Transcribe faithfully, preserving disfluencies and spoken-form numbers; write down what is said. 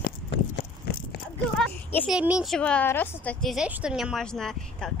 Если я меньшего роста, то ты знаешь, что мне можно так.